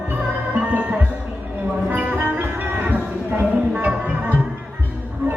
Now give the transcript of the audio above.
ใครๆก็เกรงกลัว ตัดสินใจให้ดีก่อนนะคะ